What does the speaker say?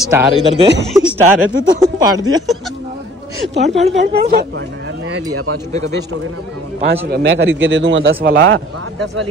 Star इधर दे, star है तू तो फाड़ दिया। फाड़ फाड़ फाड़ फाड़ फाड़। यार नया लिया, 5 रुपए का वेस्ट हो गया ना। 5 रुपए मैं खरीद के दे दूंगा, 10 वाला। 10 वाली।